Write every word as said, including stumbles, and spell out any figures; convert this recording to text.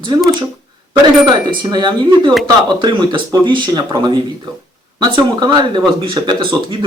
Дзвіночок, переглядайте всі наявні відео та отримуйте сповіщення про нові відео. На цьому каналі для вас більше п'ятисот відео.